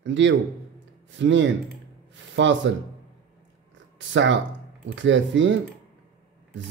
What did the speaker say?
نديرو 2.39.